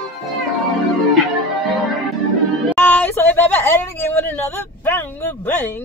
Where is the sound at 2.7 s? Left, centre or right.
Centre.